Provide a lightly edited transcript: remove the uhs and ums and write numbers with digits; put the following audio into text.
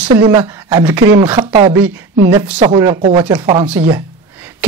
يسلم عبد الكريم الخطابي نفسه للقوة الفرنسية.